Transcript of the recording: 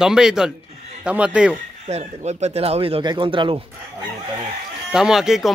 Don Víctor, estamos activos. Espérate, voy para este lado, Víctor, que hay contraluz. Está bien, está bien. Estamos aquí con